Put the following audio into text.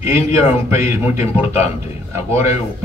Índia é um país muito importante. Agora é o